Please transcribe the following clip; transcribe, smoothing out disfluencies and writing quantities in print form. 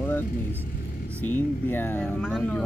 Todas mis Cintia, Hermanos.